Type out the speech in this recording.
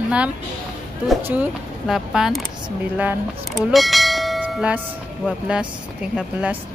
6, 7, 8, 9, 10, 11, 12, 13.